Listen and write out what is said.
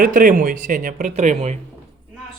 Притримуй, Сеня, притримуй. Наш.